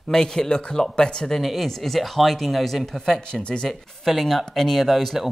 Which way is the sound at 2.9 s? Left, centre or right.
Centre.